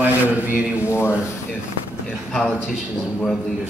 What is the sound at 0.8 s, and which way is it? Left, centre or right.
Speech, left.